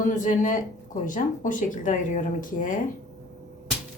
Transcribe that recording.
Bunun üzerine koyacağım. O şekilde ayırıyorum ikiye.